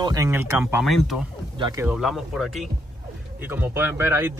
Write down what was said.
En el campamento, ya que doblamos por aquí, y como pueden ver hay